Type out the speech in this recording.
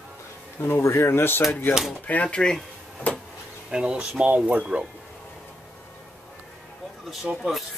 And over here on this side, you've got a little pantry and a little small wardrobe. Both of the sofas